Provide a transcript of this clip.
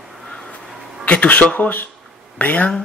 Que tus ojos vean.